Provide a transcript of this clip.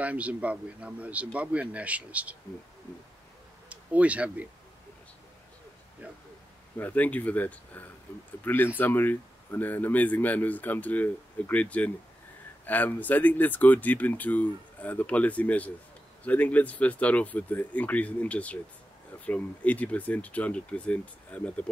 I'm Zimbabwean. I'm a Zimbabwean nationalist. Always have been. Yeah. Well, thank you for that. A brilliant summary on an amazing man who's come through a great journey. So I think let's go deep into the policy measures. So I think let's first start off with the increase in interest rates from 80% to 200% at the